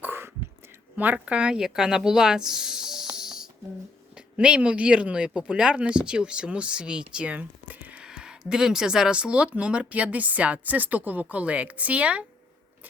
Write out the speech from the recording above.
Марка, яка набула неймовірної популярності у всьому світі. Дивимося зараз лот номер 50. Це стокова колекція.